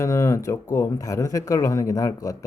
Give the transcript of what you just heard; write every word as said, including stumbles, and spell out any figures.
저는 조금 다른 색깔로 하는 게 나을 것 같다.